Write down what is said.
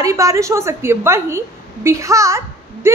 बारिश हो सकती है। वहीं बिहार,